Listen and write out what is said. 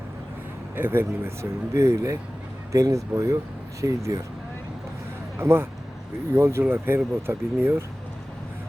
Efendime söyleyeyim böyle deniz boyu şey diyor. Ama yolcular feribota biniyor.